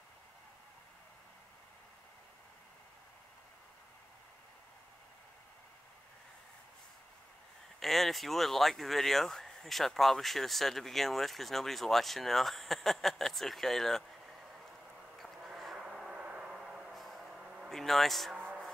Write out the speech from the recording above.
And if you would like the video, which I probably should have said to begin with because nobody's watching now. That's okay though. Be nice.